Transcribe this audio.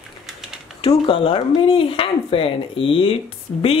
Two color mini hand fan. It's big.